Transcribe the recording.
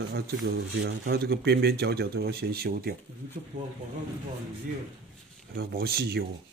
啊，这个对啊，它这个边边角角都要先修掉。无死哦。